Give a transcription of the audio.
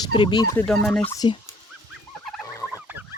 Прибігли до мене всі.